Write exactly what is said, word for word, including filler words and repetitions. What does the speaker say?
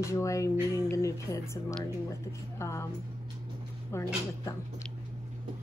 Enjoy meeting the new kids and learning with the, um, learning with them.